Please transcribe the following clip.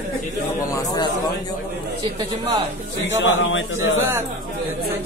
Chetda kim bor? Adam aytadi.